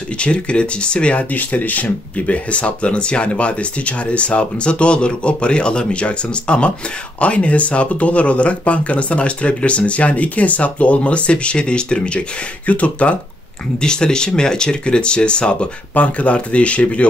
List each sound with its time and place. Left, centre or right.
0.2 s speech: left
1.3 s speech: left
13.7 s speech: centre
15.9 s speech: left